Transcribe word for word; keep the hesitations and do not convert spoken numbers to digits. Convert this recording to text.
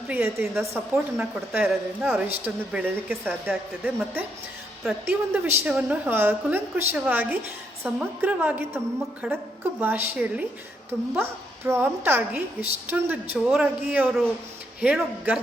ಜನಪ್ರಿಯತೆಯಿಂದ ಸಪೋರ್ಟನ್ನು ಕೊಡ್ತಾ ಇರೋದ್ರಿಂದ ಅವರು ಇಷ್ಟೊಂದು ಬೆಳೀಲಿಕ್ಕೆ ಸಾಧ್ಯ ಆಗ್ತಿದೆ. ಮತ್ತು ಪ್ರತಿಯೊಂದು ವಿಷಯವನ್ನು ಕುಲಂಕುಷವಾಗಿ, ಸಮಗ್ರವಾಗಿ, ತಮ್ಮ ಖಡಕ್ ಭಾಷೆಯಲ್ಲಿ ತುಂಬ ಪ್ರಾಂಪ್ಟಾಗಿ, ಎಷ್ಟೊಂದು ಜೋರಾಗಿ ಅವರು ಹೇಳೋ ಗರ್.